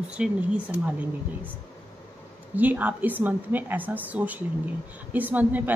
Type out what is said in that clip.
दूसरे नहीं संभालेंगे गाइस। ये आप इस मंथ में ऐसा सोच लेंगे। इस मंथ में।